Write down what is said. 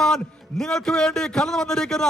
നിങ്ങൾക്ക് വേണ്ടി കടന്നു വന്നിരിക്കുന്ന.